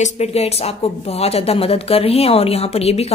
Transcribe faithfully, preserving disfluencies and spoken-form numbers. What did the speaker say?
Speed guides आपको बहुत ज़्यादा मदद कर रहे हैं। और यहाँ पर ये भी।